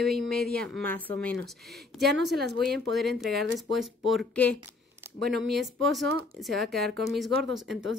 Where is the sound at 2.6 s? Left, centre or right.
Centre.